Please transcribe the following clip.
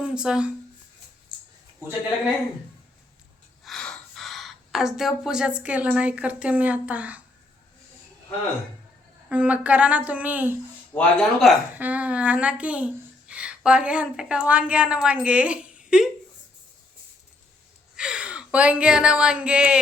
तुमचं. पूजा केला की नाही? आज देवपूजाच केलं नाही, करते मी आता. हा. मग करा ना तुम्ही. वाघ आणू का? हा, आणा की. वांगे आणता का? वांगे आणा, वांगे. वांगे आणा, वांगे.